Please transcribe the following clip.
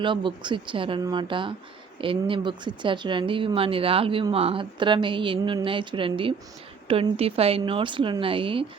Books ఇచ్చారనమాట. ఎన్ని books ఇచ్చారు చూడండి. ఇవి మా నిరాల్వి మాత్రమే. ఎన్ని ఉన్నాయి చూడండి. 25 నోట్స్లు ఉన్నాయి.